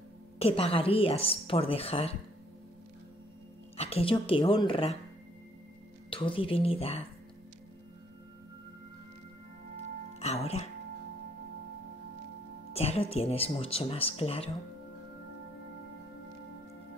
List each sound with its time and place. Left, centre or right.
0.4 s speech: left
3.7 s speech: left
6.0 s speech: centre
10.1 s speech: left
12.7 s speech: left